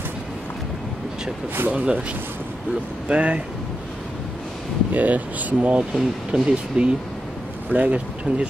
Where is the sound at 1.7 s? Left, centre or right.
Right.